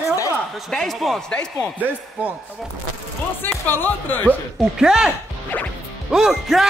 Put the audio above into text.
10 pontos, 10 pontos. 10 pontos. Você que falou, trouxa? O quê? O quê?